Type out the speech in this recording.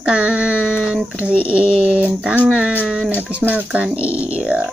Kan bersihin tangan habis makan. Iya.